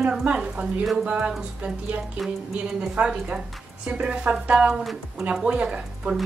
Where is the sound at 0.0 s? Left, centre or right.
Centre.